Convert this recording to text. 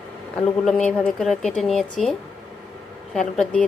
আলুগুলো আমি এভাবে করে কেটে নিয়েছি, সে আলুটা দিয়ে।